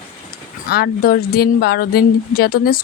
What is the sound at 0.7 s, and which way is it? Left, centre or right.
Speech, left.